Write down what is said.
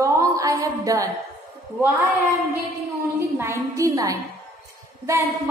Wrong I have done? Why I am getting only 99? Then